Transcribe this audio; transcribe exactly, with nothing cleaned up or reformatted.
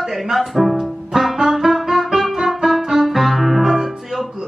ってやります。まず強く。